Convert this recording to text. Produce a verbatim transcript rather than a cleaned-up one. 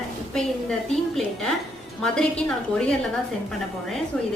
இப்போ இந்த தீம் பிளேட்டை மதுரைக்கு நான் கொரியரில் தான் சென்ட் பண்ண போகிறேன். ஸோ இதை.